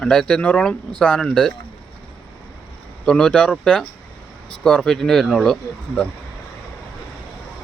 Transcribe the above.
2500-ഓളം സാധനമുണ്ട്. 96 റുപ്യ സ്ക്വയർ ഫീറ്റിന് വരുന്നുള്ളൂ കേട്ടോ.